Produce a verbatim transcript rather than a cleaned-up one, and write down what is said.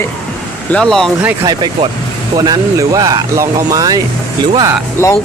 แล้วลองให้ใครไปกดตัวนั้นหรือว่าลองเอาไม้ หรือว่าลอง